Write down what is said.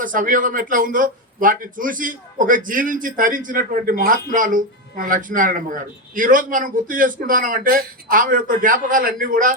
సంయోగం ఎట్లా ఉందో వాటిని చూసి ఒక జీవించి తరించినటువంటి మహాత్మురాలు మన లక్ష్మీనారాయణమ్మ గారు. ఈ రోజు మనం గుర్తు చేసుకుంటున్నాం అంటే ఆమె యొక్క జ్ఞాపకాలన్నీ కూడా.